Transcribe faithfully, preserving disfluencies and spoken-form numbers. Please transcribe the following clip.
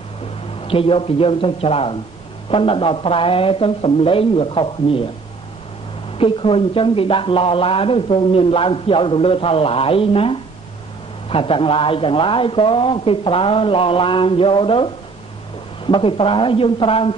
គេយកពីយើងទៅច្រើន ប៉ុន្តែដល់ប្រែទៅសំឡេងវាខុសគ្នា។ គេឃើញអញ្ចឹង គេដាក់ឡឡាទៅ ព្រោះមានឡើងខ្យល់ទៅលើថាឡាយណា ថាទាំងឡាយទាំងឡាយ ក៏គេប្រើឡឡាយកទៅ។ បើគេប្រើ យើងប្រើ។